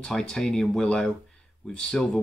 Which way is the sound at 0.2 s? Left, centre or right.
Centre.